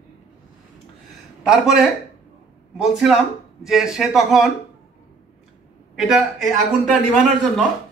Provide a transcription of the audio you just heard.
তারপরে বলছিলাম যে সে তখন এটা এই আগুনটা নিভানোর জন্য।